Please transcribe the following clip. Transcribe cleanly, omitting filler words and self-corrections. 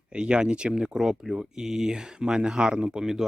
Я нічим не кроплю, і в мене гарно помідори.